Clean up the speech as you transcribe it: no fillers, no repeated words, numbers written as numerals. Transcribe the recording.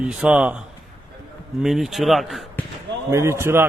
İsa. Melih Çırak. Melih Çırak.